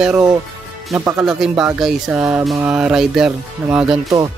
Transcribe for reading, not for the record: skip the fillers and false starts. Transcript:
Pero napakalaking bagay sa mga rider na mga ganito.